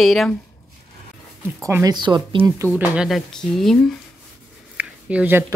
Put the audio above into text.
E começou a pintura já daqui. Eu já tô.